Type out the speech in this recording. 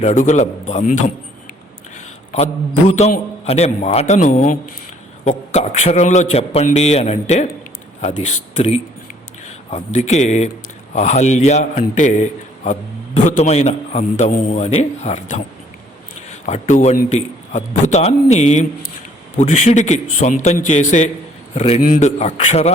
అడుగుల బంధం. అద్భుతం అనే మాటను ఒక్క అక్షరంలో చెప్పండి అని అంటే అది స్త్రీ. అందుకే అహల్య అంటే అద్భుతమైన అందము అని అర్థం. అటువంటి అద్భుతాన్ని పురుషుడికి సొంతం చేసే రెండు అక్షరాలు.